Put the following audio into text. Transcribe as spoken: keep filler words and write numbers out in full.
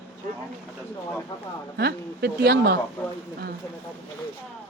ฮะ เป็นเตียงบ่ อ่า